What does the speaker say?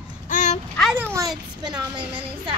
I didn't want to spend all my money, so